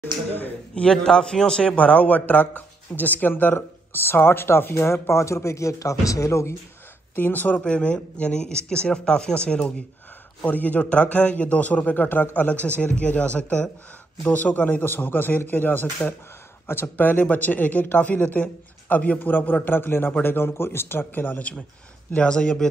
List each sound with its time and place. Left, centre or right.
0.0 s speech: left
1.0 s a man's voice: centre
1.8 s a man's voice: left
3.5 s speech: left
7.2 s speech: left
7.6 s a man's voice: left
10.4 s a man's voice: left
19.7 s speech: left
22.1 s a man's voice: centre